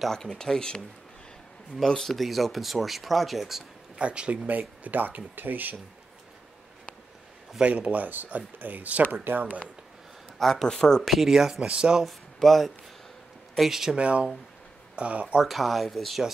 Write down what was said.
Documentation. Most of these open source projects actually make the documentation available as a separate download. I prefer PDF myself, but HTML archive is just